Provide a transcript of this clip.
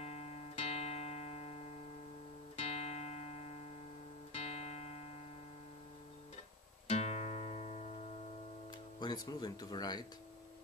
When it's moving to the right,